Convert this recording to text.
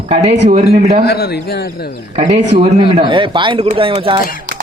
கடைசி ஒரு நிமிடம். கடைசி ஒரு நிமிடம். ஏய், பாயிண்ட் கொடுக்காதீங்க மச்சான்.